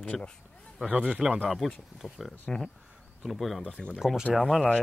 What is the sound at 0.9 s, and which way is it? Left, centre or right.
Speech, right.